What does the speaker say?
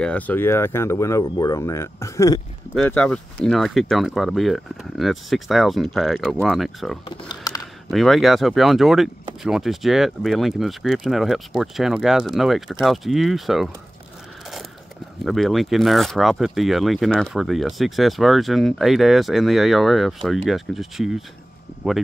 Guys, so yeah, I kind of went overboard on that. But I was, you know, I kicked on it quite a bit. And that's a 6,000 pack of Ovonic. So anyway, guys, hope y'all enjoyed it. If you want this jet, there'll be a link in the description. That'll help support the channel, guys, at no extra cost to you. So there'll be a link in there for, I'll put the link in there for the 6S version, 8S, and the ARF. So you guys can just choose whatever.